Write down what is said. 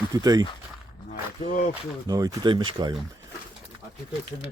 I tutaj, No i tutaj mieszkają. A tutaj sobie.